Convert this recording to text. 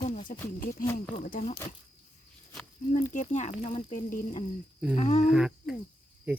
คนว่าสปริงเก็บแห้งโพดว่าจังเนาะ มันเก็บยากพี่น้อง มันเป็นดินอัน อ้าว หัก